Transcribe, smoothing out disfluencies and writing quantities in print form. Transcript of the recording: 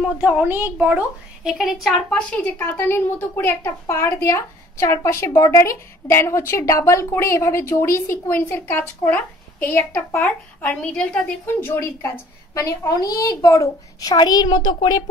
মধ্যে অনেক বড়, এখানে চারপাশে যে কাতানের মতো করে একটা পাড় দেয়া চারপাশে বর্ডারে, দেন হচ্ছে ডাবল করে এভাবে জরি সিকোয়েন্সের কাজ করা এই একটা পাড়, আর মিডলটা দেখুন জরির কাজ, মানে অনেক বড় শাড়ির মতো করে।